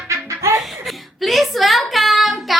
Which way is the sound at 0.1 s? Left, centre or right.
Right.